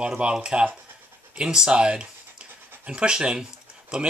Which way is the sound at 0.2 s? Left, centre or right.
Centre.